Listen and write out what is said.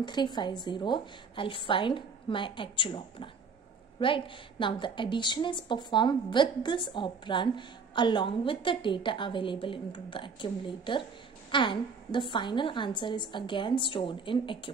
1350, I'll find my actual operand. Right now the addition is performed with this operand along with the data available into the accumulator, and the final answer is again stored in accumulator.